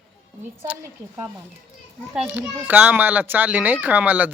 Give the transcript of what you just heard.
मी चालले की कामाला, मी काय घरी बस. कामाला चालली नाही, कामाला.